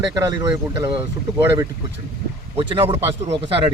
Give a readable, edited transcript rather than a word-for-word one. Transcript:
ఎకరాలు 20 గుంటల చుట్టూ గోడ పెట్టుకొచ్చింది. వచ్చినప్పుడు ఫస్ట్ ఒకసారి.